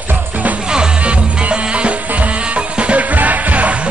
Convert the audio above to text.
It's right now.